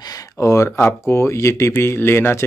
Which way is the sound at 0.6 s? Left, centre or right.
Left.